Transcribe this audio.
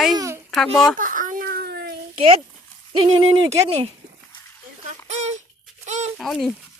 คักบ่ ก็เอาหน่อย เกดนี่นี่นี่นี่เกดนี่ เอานี่